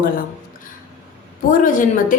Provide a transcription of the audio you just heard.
போகலாம். பூர்வ ஜென்மத்தில்.